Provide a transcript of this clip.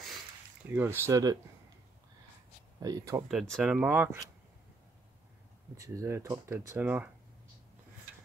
You got to set it at your top dead center mark, which is there, top dead center.